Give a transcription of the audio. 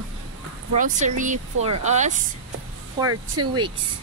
Grocery for us for 2 weeks.